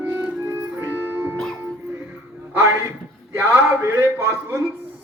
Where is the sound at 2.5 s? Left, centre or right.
Right.